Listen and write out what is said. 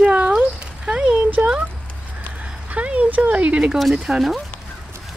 Hi, Angel. Hi, Angel. Are you going to go in the tunnel?